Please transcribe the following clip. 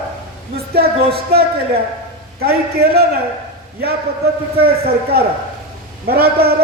नुसत्या घोषणा केल्या, काही केलं नाही. या पद्धतीचं हे सरकार आहे. मराठा.